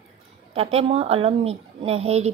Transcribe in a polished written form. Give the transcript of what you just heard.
তাতে মই অলপ হেৰি।